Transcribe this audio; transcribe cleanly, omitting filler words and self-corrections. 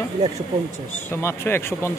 150। তো মাত্র 150।